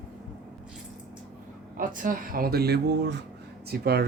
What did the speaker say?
আচ্ছা, আমাদের লেবুর চিপার।